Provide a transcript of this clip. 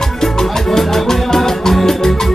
Ay, con la hueva.